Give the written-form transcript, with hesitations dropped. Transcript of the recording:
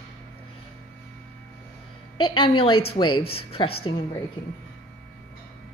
It emulates waves cresting and breaking.